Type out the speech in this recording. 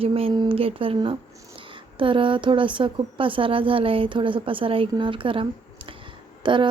Main गेटवरनं. तर थोडंसं खूप पसारा झाला आहे, थोडंसं पसारा इग्नोर करा. तर.